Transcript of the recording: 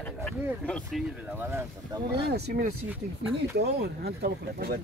No sirve la balanza, está mal. Bien, sí, mira, sí, está infinito ahora. Antes estaba con la.